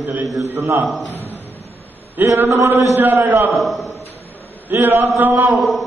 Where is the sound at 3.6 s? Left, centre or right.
Centre.